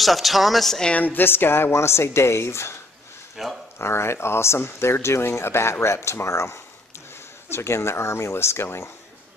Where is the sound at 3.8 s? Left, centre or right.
Left.